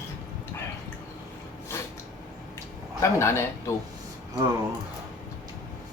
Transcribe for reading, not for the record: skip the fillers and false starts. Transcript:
땀이 나네 또. 어.